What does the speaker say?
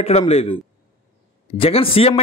పెట్టడం లేదు. జగన్ సీఎం.